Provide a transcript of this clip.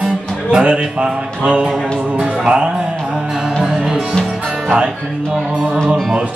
But if I close my eyes, I can almost